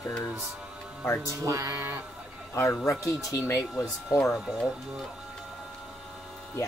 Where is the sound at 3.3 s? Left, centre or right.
Left.